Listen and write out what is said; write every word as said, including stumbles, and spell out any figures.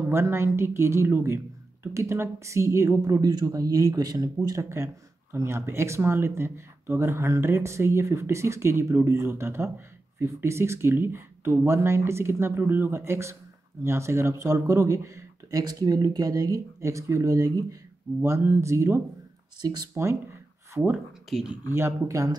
One ninety के जी लोगे तो कितना सी ए ओ प्रोड्यूस होगा, यही क्वेश्चन है पूछ रखा है। तो हम यहाँ पे एक्स मान लेते हैं। तो अगर हंड्रेड से ये फिफ्टी सिक्स के जी प्रोड्यूस होता था, फिफ्टी सिक्स के लिए, तो वन नाइन्टी से कितना प्रोड्यूस होगा, एक्स। यहाँ से अगर आप सॉल्व करोगे तो एक्स की वैल्यू क्या आ जाएगी, एक्स की वैल्यू आ जाएगी one zero six point four K G. ये आपको क्या आंसर।